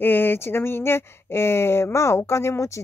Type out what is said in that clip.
ちなみにね、まあお金持ち。